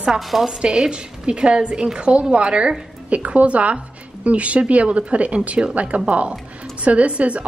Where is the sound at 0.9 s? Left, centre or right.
Right.